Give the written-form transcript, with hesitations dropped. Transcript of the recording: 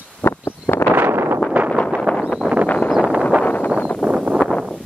(no speech)